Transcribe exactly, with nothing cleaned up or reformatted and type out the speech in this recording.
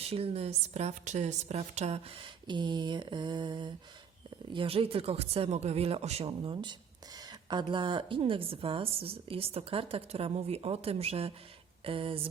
Silny, sprawczy, sprawcza i jeżeli tylko chcę, mogę wiele osiągnąć. A dla innych z Was jest to karta, która mówi o tym, że